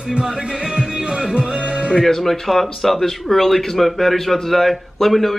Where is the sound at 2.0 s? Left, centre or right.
Centre.